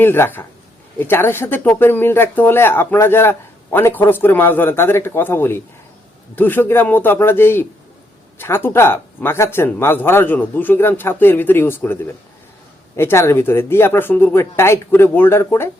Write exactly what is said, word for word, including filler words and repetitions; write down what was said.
মিল রাখা। এই চারের সাথে টোপের মিল রাখতে হলে আপনারা যারা অনেক খরচ করে মাছ ধরেন তাদের একটা কথা বলি, দুশো গ্রাম মতো আপনারা যেই ছাতুটা মাখাচ্ছেন মাছ ধরার জন্য, দুশো গ্রাম ছাতু এর ভিতরে ইউজ করে দেবেন। এই চারের ভিতরে দিয়ে আপনারা সুন্দর করে টাইট করে বোল্ডার করে।